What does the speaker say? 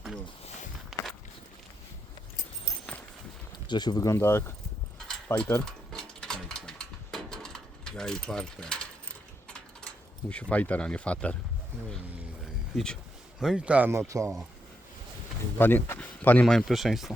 No. Grzesiu wygląda jak fighter. Ja i fartę. Mówi się fighter, a nie fater. Idź. No i tam, no co? Panie mają pierwszeństwo.